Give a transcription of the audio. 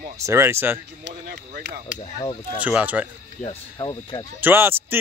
Stay ready, sir. More than ever right now. That was a hell of a catch. 2 outs, right? Yes, hell of a catch. 2 outs.